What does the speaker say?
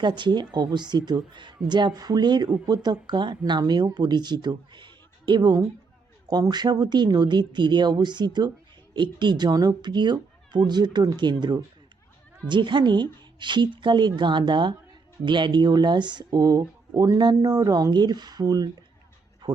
কাছে অবস্থিত, যা ফুলের উপত্যকা নামেও পরিচিত এবং কংসাবতী নদীর তীরে অবস্থিত একটি জনপ্রিয় পর্যটন কেন্দ্র, যেখানে শীতকালে গাঁদা, গ্ল্যাডিওলাস ও অন্যান্য রঙের ফুল।